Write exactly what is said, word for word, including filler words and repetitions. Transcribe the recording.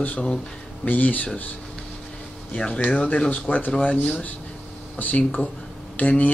Son mellizos. Y alrededor de los cuatro años o cinco tenía.